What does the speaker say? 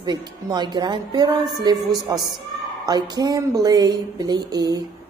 Big. My grandparents live with us. I can play إيه؟